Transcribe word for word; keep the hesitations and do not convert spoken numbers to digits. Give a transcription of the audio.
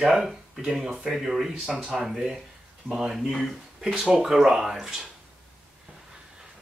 Ago, beginning of February, sometime there, my new Pixhawk arrived.